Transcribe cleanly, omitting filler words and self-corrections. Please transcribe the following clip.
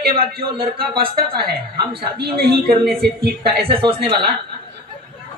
के बाद जो लड़का पछताता है, हम शादी नहीं करने से ठीक था, ऐसे सोचने वाला।